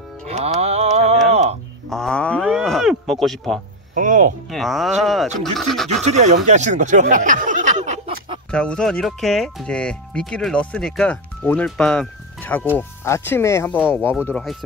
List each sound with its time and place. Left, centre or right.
0.3 s music: right
1.9 s cattle: centre
3.9 s speech: right
4.5 s speech: centre
6.0 s speech: right
8.5 s speech: centre